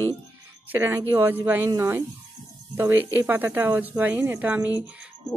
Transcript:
সেটা নাকি অজবাইন নয়, তবে এই পাতাটা অজবাইন। এটা আমি।